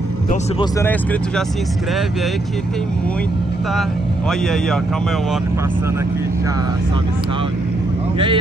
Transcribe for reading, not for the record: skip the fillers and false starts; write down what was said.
Então se você não é inscrito, já se inscreve aí que tem muita... Olha aí, ó, calma aí o homem passando aqui já, salve, salve. E aí,